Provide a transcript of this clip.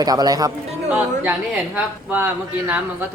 กับอะไรครับ ก็อย่างที่เห็นครับว่าเมื่อกี้น้ำมันก็